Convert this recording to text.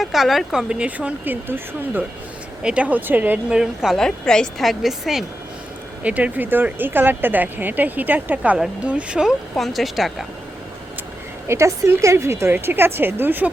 Colour combination কিন্তু সুন্দর। এটা হচ্ছে red maroon colour, price থাকবে সেম। এটার ভিতর এই কালারটা দেখেন, এটা হিট একটা কালার, 250 টাকা। এটা সিল্কের ভিতরে, ঠিক আছে, 200।